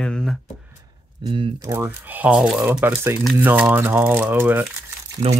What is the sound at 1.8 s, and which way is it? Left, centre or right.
Speech, right.